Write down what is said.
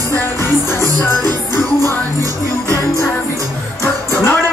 Now.